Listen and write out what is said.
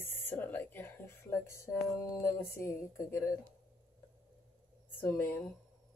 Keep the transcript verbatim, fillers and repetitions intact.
Sort of like a reflection. Let me see if you could get it. Zoom in.